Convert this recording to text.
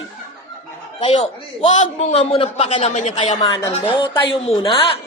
Tayo. Huwag mo nga muna pakialaman yung kayamanan mo. Tayo muna.